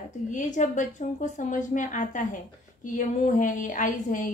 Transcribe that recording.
तो ये जब बच्चों को समझ में आता है कि ये मुंह है, ये आईज है।